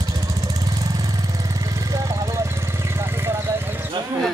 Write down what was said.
ভালো।